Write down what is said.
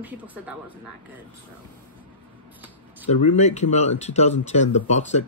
People said that wasn't that good, so. The remake came out in 2010. The box set.